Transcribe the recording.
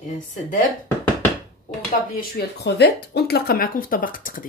داب وطاب ليا شوية الكروفيت، ونتلاقى معكم في طبق التقديم.